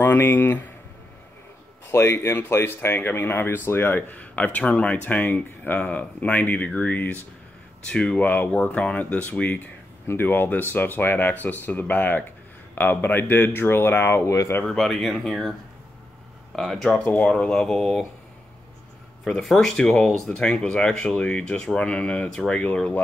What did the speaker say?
Running in place tank. I mean, obviously I've turned my tank 90 degrees to work on it this week and do all this stuff, so I had access to the back. But I did drill it out with everybody in here. I dropped the water level. For the first two holes, the tank was actually just running at its regular level.